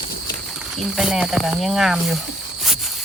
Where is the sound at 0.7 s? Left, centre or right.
Centre.